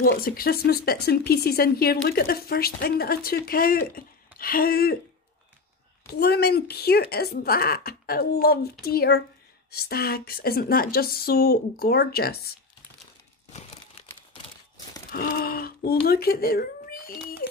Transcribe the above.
Lots of Christmas bits and pieces in here. Look at the first thing that I took out. How blooming cute is that? I love deer stags. Isn't that just so gorgeous? Oh, look at the wreath.